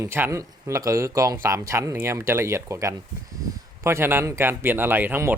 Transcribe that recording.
ชั้น แล้วก็กรอง 3 ชั้นอย่างเงี้ยมันจะละเอียดกว่ากัน เพราะฉะนั้นการเปลี่ยนอะไหล่ทั้งหมด